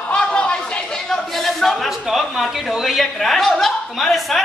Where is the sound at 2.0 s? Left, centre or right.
Centre.